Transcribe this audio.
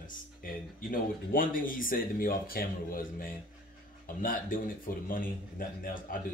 And you know what? The one thing he said to me off camera was, man, I'm not doing it for the money, nothing else. I do.